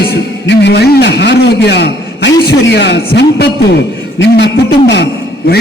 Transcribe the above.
ನಿಮಗೆ ಒಳ್ಳೆ ಆರೋಗ್ಯ, ಐಶ್ವರ್ಯ, ಸಂಪತ್ತು, ನಿಮ್ಮ ಕುಟುಂಬ.